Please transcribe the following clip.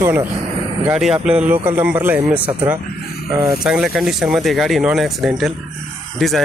Owner गाडी आपल्याला local नंबरला MS 17, चांगल्या कंडिशनमध्ये गाडी, नॉन ॲक्सिडेंटल डिझायर.